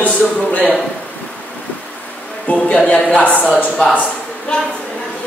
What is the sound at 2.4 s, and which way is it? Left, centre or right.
Speech, left.